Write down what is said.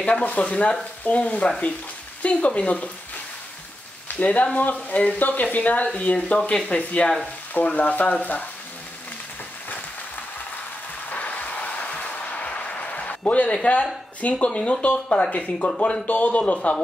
Dejamos cocinar un ratito, 5 minutos. Le damos el toque final y el toque especial con la salsa. Voy a dejar 5 minutos para que se incorporen todos los sabores.